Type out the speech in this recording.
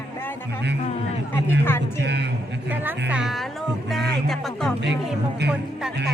ได้นะคะ อธิษฐานจิตจะรักษาโรคได้จะประกอบพิธีมงคลต่างๆ